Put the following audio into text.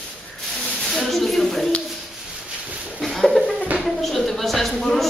Що зробити? А? Що ти вважаєш порушення?